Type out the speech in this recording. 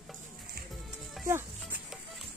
Ya.